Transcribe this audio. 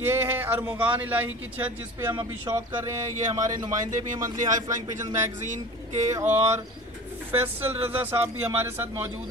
ये है अरमुगान इलाही की छत जिस पे हम अभी शौक कर रहे हैं। ये हमारे नुमाइंदे भी हैं monthly high flying pigeon magazine के, और फैसल रज़ा साहब भी हमारे साथ मौजूद।